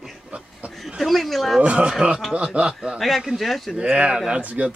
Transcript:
Don't make me laugh. I got congestion. That's Yeah, that's a good.